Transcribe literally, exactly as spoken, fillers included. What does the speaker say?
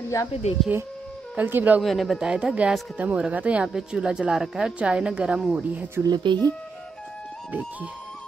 यहाँ पे देखिए, कल के ब्लॉग में मैंने बताया था गैस खत्म हो रखा था, यहाँ पे चूल्हा जला रखा है और चाय ना गर्म हो रही है चूल्हे पे ही। देखिए।